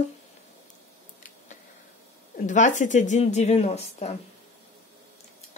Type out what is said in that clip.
21,90.